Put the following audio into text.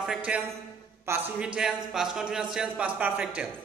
Perfect tense, past indefinite tense, past continuous tense, past perfect tense.